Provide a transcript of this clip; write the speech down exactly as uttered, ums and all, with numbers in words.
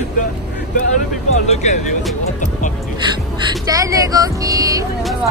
The, the other people are looking at you like, what the fuck? じゃあね、ゴーキー。